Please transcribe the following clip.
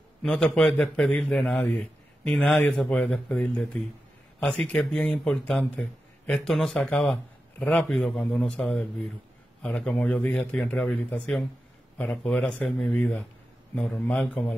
No te puedes despedir de nadie, ni nadie se puede despedir de ti. Así que es bien importante. Esto no se acaba rápido cuando uno sabe del virus. Ahora, como yo dije, estoy en rehabilitación para poder hacer mi vida normal como